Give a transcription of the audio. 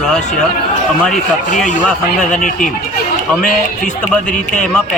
રહસ્ય અમારી સક્રિય યુવા સંગઠનની ટીમ. અમે શિસ્તબદ્ધ રીતે એમાં.